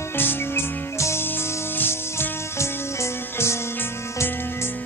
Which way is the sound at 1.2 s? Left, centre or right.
Left.